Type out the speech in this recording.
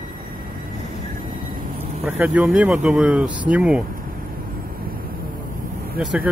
Проходил мимо, думаю, сниму. Несколько